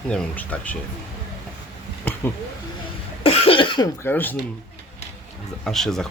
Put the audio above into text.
Nie wiem, czy tak się je. W każdym... Aż się